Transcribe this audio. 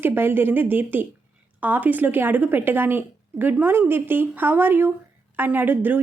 బయలుదేరింది దీప్తి. ఆఫీస్లోకి అడుగు పెట్టగానే "Good morning Deepti, how are you?" అన్నాడు ధ్రువ్.